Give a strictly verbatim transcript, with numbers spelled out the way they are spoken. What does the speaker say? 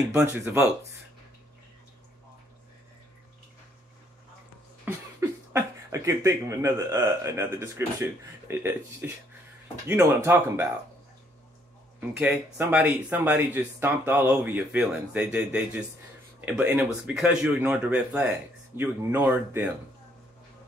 Bunches of oats. I can't think of another uh, another description. You know what I'm talking about. Okay? Somebody somebody just stomped all over your feelings. They did they just but and it was because you ignored the red flags. You ignored them.